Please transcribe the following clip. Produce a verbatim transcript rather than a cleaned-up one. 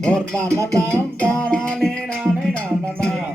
ஒரு நானாம் தானானே நானே நானா.